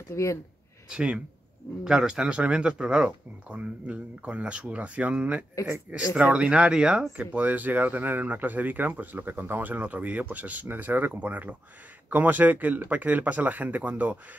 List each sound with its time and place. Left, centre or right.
0.1 s speech: left
0.8 s speech: centre